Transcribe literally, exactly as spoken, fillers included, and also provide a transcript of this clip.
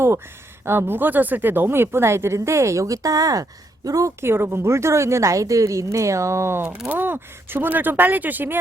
어, 묵어졌을 때 너무 예쁜 아이들인데 여기 딱 요렇게 여러분 물들어 있는 아이들이 있네요. 어, 주문을 좀 빨리 주시면.